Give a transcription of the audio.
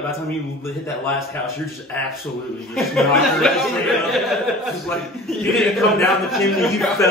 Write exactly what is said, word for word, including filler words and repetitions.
By the time you hit that last house, you're just absolutely just not just like you didn't come down the chimney, you fell.